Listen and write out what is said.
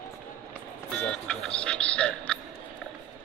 3-3. 6-7.